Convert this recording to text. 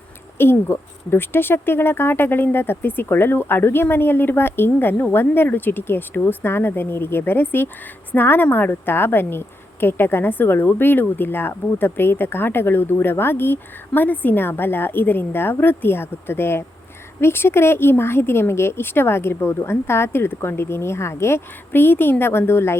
ಇಂಗು. ದುಷ್ಟಶಕ್ತಿಗಳ ಕಾಟಗಳಿಂದ ತಪ್ಪಿಸಿಕೊಳ್ಳಲು ಅಡುಗೆ ಮನೆಯಲ್ಲಿರುವ ಇಂಗನ್ನು ಒಂದೆರಡು ಚಿಟಿಕೆಯಷ್ಟು ಸ್ನಾನದ ನೀರಿಗೆ ಬೆರೆಸಿ ಸ್ನಾನ ಮಾಡುತ್ತಾ ಬನ್ನಿ. ಕೆಟ್ಟ ಕನಸುಗಳು ಬೀಳುವುದಿಲ್ಲ. ಭೂತ ಪ್ರೇತ ಕಾಟಗಳು ದೂರವಾಗಿ ಮನಸ್ಸಿನ ಬಲ ಇದರಿಂದ ವೃದ್ಧಿಯಾಗುತ್ತದೆ. ವೀಕ್ಷಕರೇ, ಈ ಮಾಹಿತಿ ನಿಮಗೆ ಇಷ್ಟವಾಗಿರ್ಬೋದು ಅಂತ ತಿಳಿದುಕೊಂಡಿದ್ದೀನಿ. ಹಾಗೆ ಪ್ರೀತಿಯಿಂದ ಒಂದು ಲೈಕ್.